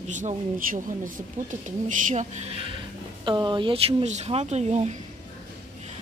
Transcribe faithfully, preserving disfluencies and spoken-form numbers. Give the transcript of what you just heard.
Знову нічого не забути, тому що е, я чомусь згадую.